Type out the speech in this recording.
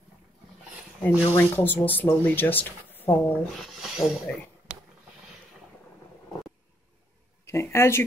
And your wrinkles will slowly just fall away. Okay, as you